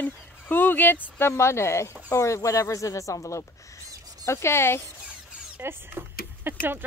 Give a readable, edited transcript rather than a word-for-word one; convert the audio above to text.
Who gets the money? Or whatever's in this envelope. Okay. Yes. Don't.